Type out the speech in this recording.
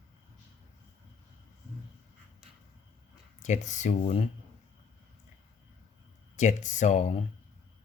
70 72.